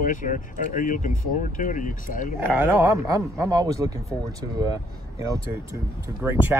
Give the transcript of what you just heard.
Are you looking forward to it? Are you excited about it? Yeah, I know. I'm always looking forward to great challenges.